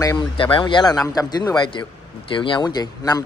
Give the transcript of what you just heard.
Em chào bán với giá là 593 triệu nha quý anh chị.